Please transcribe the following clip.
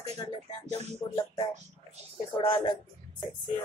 कर लेते हैं जब उनको लगता है कि थोड़ा अलग सेक्सी।